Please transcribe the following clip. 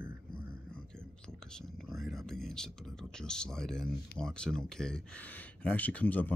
Okay, focusing right up against it, but it'll just slide in, locks in okay. It actually comes up.